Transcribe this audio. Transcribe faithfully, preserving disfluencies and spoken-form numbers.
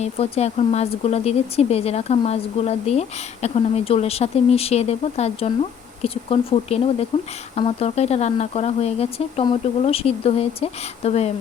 এই পর্যায়ে এখন মাছগুলো দিয়ে দিচ্ছি। ভেজে রাখা মাছগুলো দিয়ে এখন আমি জলের সাথে মিশিয়ে দেব, তার জন্য কিছুক্ষণ ফুটিয়ে নেব। দেখুন আমার তরকারিটা রান্না করা হয়ে গেছে, টমেটোগুলো সিদ্ধ হয়েছে, তবে।